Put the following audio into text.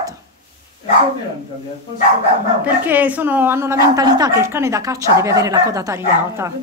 E come l'hanno tagliato? Perché hanno la mentalità che il cane da caccia deve avere la coda tagliata.